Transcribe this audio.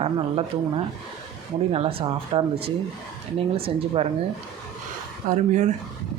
நல்லா தூங்கினேன். முடி நல்லா சாஃப்டாக இருந்துச்சு. நீங்களும் செஞ்சு பாருங்கள். அருமையான.